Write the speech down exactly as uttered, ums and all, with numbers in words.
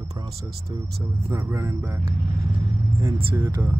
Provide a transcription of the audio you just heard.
The process tube, so it's not running back into the